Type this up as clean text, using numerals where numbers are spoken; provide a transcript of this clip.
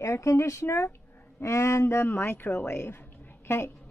Air conditioner and the microwave. Okay.